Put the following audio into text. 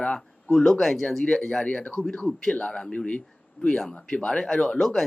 ကိုလုပ်ကိုင်ကြံစည်တဲ့အရာတွေကတစ်ခုပြီးတစ်ခုဖြစ်လာတာမျိုးတွေတွေ့ရမှာဖြစ်ပါတယ်။အဲ့တော့အလုပ်ကိုင်